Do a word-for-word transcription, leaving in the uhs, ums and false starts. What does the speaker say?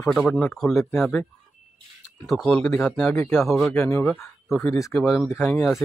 फटाफट नट खोल लेते हैं यहाँ पे, तो खोल के दिखाते हैं आगे क्या होगा क्या नहीं होगा, तो फिर इसके बारे में दिखाएंगे यहाँ से।